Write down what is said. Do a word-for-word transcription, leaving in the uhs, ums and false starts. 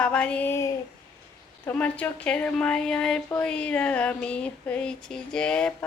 বাবারে, তোমার চোখের মায়ায় পইরা আমি হয়েছি যে।